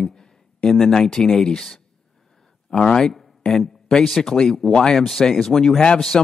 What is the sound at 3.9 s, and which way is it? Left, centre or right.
Speech, centre.